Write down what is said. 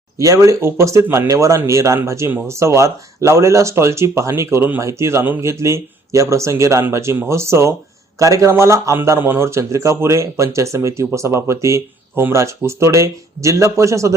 यावेळी उपस्थित मान्यवरांनी रानभाजी महोत्सवात लावलेल्या स्टॉलची पाहणी करून माहिती जाणून घेतली. या प्रसंगी रानभाजी महोत्सव कार्यक्रमाला आमदार मनोहर चंद्रिकापुरे, पंचायत समिती उपसभापती होमराज पुस्तोडे, जिल्हा परिषद सदस्य.